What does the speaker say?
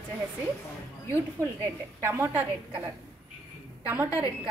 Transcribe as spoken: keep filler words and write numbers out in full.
వచ్చేసి beautiful red, tomato red colour, tomato red.